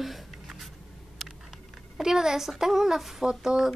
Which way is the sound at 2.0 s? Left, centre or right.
Centre.